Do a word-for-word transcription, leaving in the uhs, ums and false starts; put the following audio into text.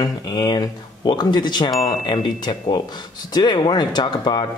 And welcome to the channel M D Tech World. So today we want to talk about